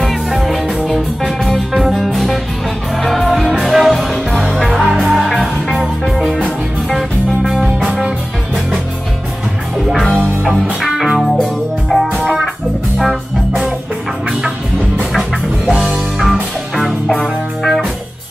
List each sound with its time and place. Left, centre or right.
0.0 s music: centre
4.8 s music: right
5.1 s music: centre
10.1 s music: centre
10.8 s music: centre
15.7 s music: centre
16.2 s music: centre